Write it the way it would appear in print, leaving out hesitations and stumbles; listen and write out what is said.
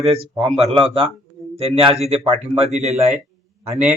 Form भरला होता, त्यांनी आज इथे पाठिंबा दिलेला आहे आणि.